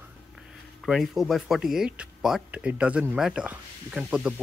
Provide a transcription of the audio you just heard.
24 by 48, but it doesn't matter. You can put the